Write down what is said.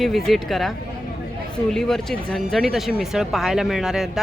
Visit करा. चुलीवरची झणझणीत अशी मिसळ पाहायला मिळणार आहे.